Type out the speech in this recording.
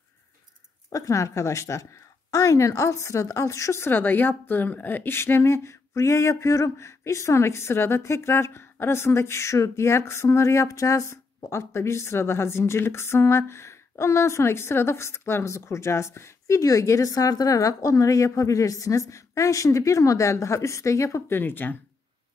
Bakın arkadaşlar, aynen alt sırada, şu sırada yaptığım işlemi buraya yapıyorum. Bir sonraki sırada tekrar arasındaki şu diğer kısımları yapacağız. Bu altta bir sıra daha zincirli kısım var. Ondan sonraki sırada fıstıklarımızı kuracağız. Videoyu geri sardırarak onları yapabilirsiniz. Ben şimdi bir model daha üstte yapıp döneceğim.